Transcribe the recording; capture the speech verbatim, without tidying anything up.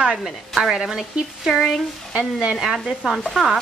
Five minutes. All right, I'm gonna keep stirring and then add this on top.